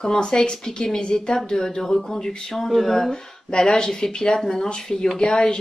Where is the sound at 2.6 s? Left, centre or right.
Centre.